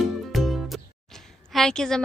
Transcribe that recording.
Herkese.